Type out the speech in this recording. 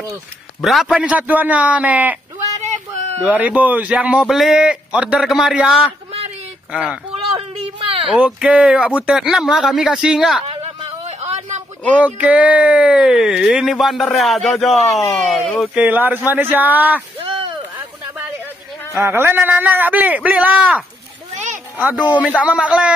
Berapa ini satuannya, Nek? 2.000. 2.000. Yang mau beli order kemari ya. Kemari. 15. Oke, Wak Butet 6 lah kami kasih nggak? Alamak, oi, oh, 6 pun. Oke, ini bandar ya, Jojon. Oke, laris manis ya. Yo, aku nak balik lagi nih. Nah, kalian anak-anak nggak beli, belilah. Duit. Aduh, minta mama kalian.